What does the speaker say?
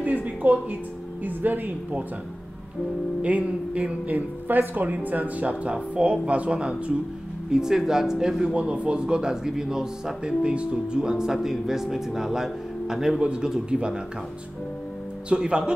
This because it is very important. In 1 Corinthians chapter 4, verse 1 and 2, it says that every one of us, God has given us certain things to do and certain investments in our life, and everybody's going to give an account. So if I'm going